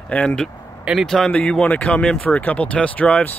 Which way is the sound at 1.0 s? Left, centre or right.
Centre.